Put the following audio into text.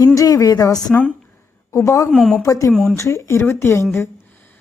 இன்றைய வேதவசனம் உபாகமம் 33:25.